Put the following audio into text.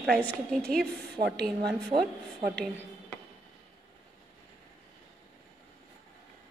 Price कितनी थी? 14, 14 14।